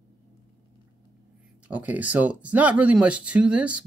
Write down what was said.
Okay, so it's not really much to this,